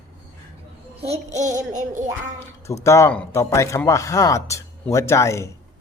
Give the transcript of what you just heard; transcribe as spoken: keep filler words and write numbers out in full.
H A M M E R ถูกต้อง ต่อไปคำว่า heart หัวใจ